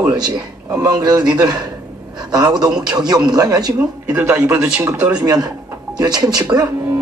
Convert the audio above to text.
그러지. 암만 그래도 니들 나하고 너무 격이 없는 거 아니야 지금? 니들 다 이번에도 진급 떨어지면 니들 책임질 거야?